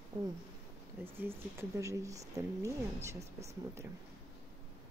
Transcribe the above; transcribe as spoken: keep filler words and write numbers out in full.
О, а здесь где-то даже есть дольмен. Сейчас посмотрим.